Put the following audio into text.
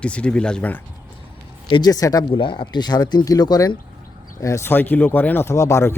Electricity bill আসবে না। এই যে সেট আপগুলো আপনি 3.5 কিলো করেন, 6 কিলো করেন অথবা 12 কিলো।